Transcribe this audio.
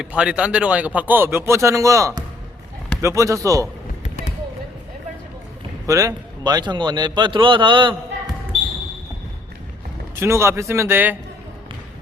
발이 딴 데로 가니까 바꿔. 몇 번 차는 거야? 몇 번 찼어? 그래? 많이 찬 거 같네. 빨리 들어와, 다음. 준우가 앞에 쓰면 돼.